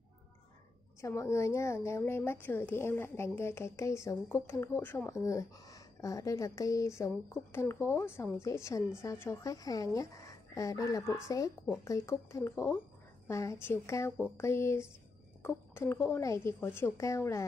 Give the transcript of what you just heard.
Chào mọi người nhá, ngày hôm nay mắt trời thì em lại đánh cái cây giống cúc thân gỗ cho mọi người. Đây là cây giống cúc thân gỗ dòng rễ trần giao cho khách hàng nhé. Đây là bộ rễ của cây cúc thân gỗ và chiều cao của cây cúc thân gỗ này thì có chiều cao là